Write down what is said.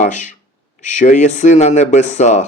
Наш, що єси на небесах,